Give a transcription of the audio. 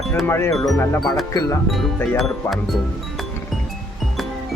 മഴയേ ഉള്ളൂ. നല്ല മഴക്കുള്ള ഒരു തയ്യാറെടുപ്പാണെന്ന് തോന്നുന്നു.